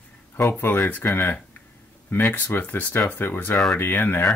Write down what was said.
Hopefully it's going to mix with the stuff that was already in there.